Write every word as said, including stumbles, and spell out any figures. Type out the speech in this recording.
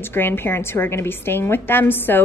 Grandparents who are gonna be staying with them. So